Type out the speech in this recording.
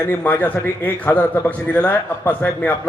यांनी माझ्यासाठी 1000चा बक्षीस दिलेला आहे. अप्पासाहेब, मी आपला.